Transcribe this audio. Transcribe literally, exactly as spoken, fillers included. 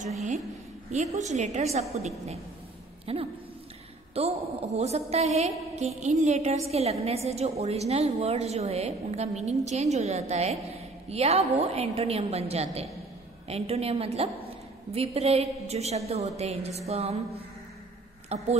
जो है ये कुछ लेटर्स आपको दिखते हैं, है ना। तो हो सकता है कि इन लेटर्स के लगने से जो ओरिजिनल वर्ड जो है उनका मीनिंग चेंज हो जाता है या वो एंटोनियम बन जाते हैं। एंटोनियम मतलब विपरीत जो शब्द होते हैं जिसको हम अपोज।